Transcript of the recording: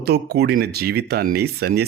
తో కూడిన జీవితాన్ని.